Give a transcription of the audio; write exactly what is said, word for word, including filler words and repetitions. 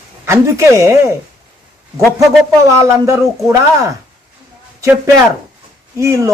అందుకే గొప్ప గొప్ప వాళ్ళందరూ కూడా చెప్పారు ఈ.